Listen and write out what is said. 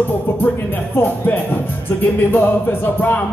For bringing that funk back. So give me love as I rhyme.